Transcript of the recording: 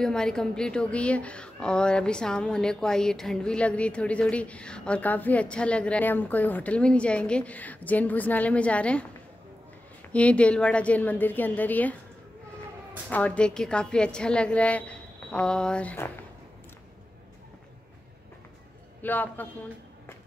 हमारी कंप्लीट हो गई है और अभी शाम होने को आई है, ठंड भी लग रही है थोड़ी थोड़ी और काफ़ी अच्छा लग रहा है। हम कोई होटल में नहीं जाएंगे, जैन भोजनालय में जा रहे हैं। यही देलवाड़ा जैन मंदिर के अंदर ही है और देख के काफ़ी अच्छा लग रहा है। और लो आपका फ़ोन।